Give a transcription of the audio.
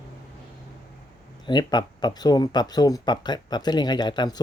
อันนี้ปรับซูมปรับเส้นเรียงขยายตามซูม